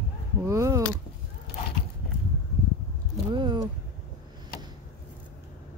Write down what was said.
Whoa. Whoa.